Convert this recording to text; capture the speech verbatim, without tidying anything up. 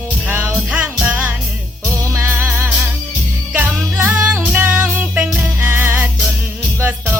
ข่าวทางบ้านโทรมา กำลังนั่งแต่งหน้าจนว่าส